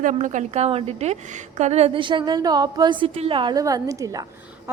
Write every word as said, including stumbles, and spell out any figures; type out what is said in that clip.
നമ്മൾ കളിക്കാൻ വേണ്ടിയിട്ട്. കാരണം രതീഷ് അങ്കിളിന്റെ ഓപ്പോസിറ്റിലെ ആൾ വന്നിട്ടില്ല.